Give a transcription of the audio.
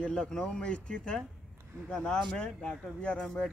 ये लखनऊ में स्थित है। इनका नाम है डॉक्टर BR Ambedkar.